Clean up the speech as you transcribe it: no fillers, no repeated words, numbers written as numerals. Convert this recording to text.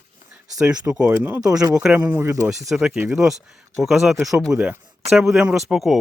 З цією штуковиною. Ну, то вже в окремому відосі. Це такий відос показати, що буде. Це будемо розпаковувати.